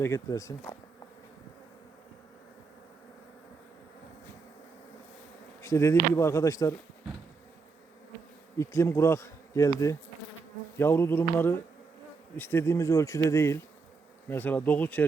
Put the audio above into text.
Bereket versin. İşte dediğim gibi arkadaşlar, iklim kurak geldi. Yavru durumları istediğimiz ölçüde değil. Mesela 9.